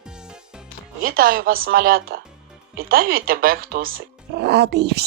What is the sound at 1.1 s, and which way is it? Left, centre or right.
Speech, right.